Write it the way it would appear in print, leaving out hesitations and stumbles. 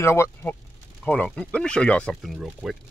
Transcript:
You know what? Hold on. Let me show y'all something real quick.